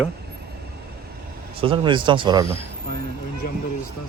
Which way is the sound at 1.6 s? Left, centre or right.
Centre.